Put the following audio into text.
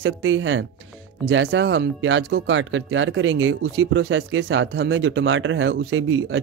सकते हैं। जैसा हम प्याज को काट कर तैयार करेंगे उसी प्रोसेस के साथ हमें जो टमाटर है उसे भी।